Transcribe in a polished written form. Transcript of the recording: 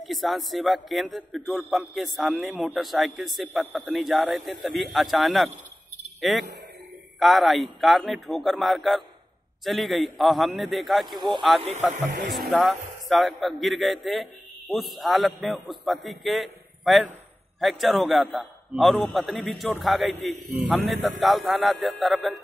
किसान सेवा केंद्र पेट्रोल पंप के सामने मोटरसाइकिल से पति पत्नी जा रहे थे, तभी अचानक एक कार आई। कार ने ठोकर मारकर चली गई और हमने देखा कि वो आदमी पति पत्नी सुधा सड़क पर गिर गए थे। उस हालत में उस पति के पैर फ्रैक्चर हो गया था और वो पत्नी भी चोट खा गई थी। हमने तत्काल थाना अध्यक्ष तरबगंज।